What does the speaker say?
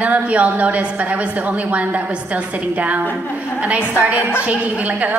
I don't know if you all noticed, but I was the only one that was still sitting down. And I started shaking, being like,